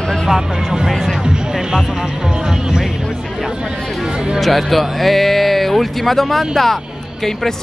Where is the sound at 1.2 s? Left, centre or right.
Right.